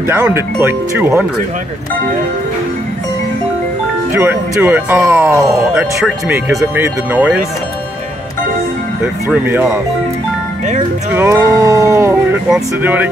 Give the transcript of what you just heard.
Down to like 200. 200, yeah. Do it, do it. Oh, that tricked me because it made the noise. It threw me off. There. Oh, it wants to do it again.